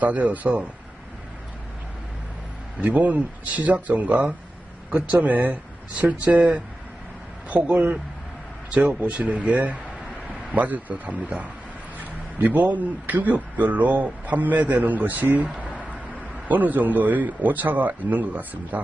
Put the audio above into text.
대어서 리본 시작점과 끝점의 실제 폭을 재어 보시는 게 맞을 듯 합니다. 리본 규격별로 판매되는 것이 어느 정도의 오차가 있는 것 같습니다.